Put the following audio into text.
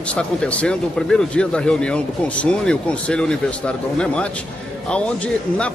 Está acontecendo o primeiro dia da reunião do Consuni, o Conselho Universitário da Unemat, aonde na